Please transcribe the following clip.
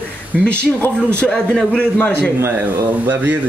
Mishiin qof lagu soo aadinaya weligeed maana sheeg. Baabiyada.